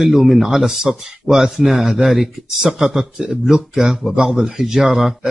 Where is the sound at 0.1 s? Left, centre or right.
Centre.